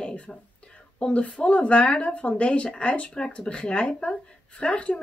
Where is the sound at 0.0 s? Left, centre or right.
Left.